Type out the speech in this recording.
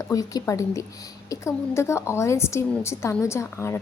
ఉలిక్కిపడింది. ఇక ముందుగా ఆరెంజ్ టీం నుంచి తనుజ.